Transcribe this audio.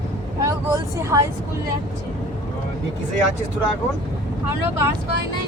আমরা Galsi high school যাচ্ছি। নিয়ে কিসে যাচ্ছিস তোরা এখন? আমরা বাস পাই নাই।